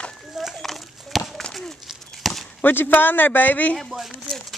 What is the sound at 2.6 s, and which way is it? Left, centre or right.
A man's voice, left.